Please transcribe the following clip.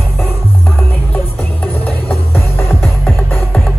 I make your speakers bang.